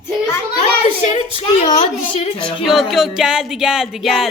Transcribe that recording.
Bak dışarı çıkıyor. Dışarı çıkıyor. Yok yok, geldi geldi geldi.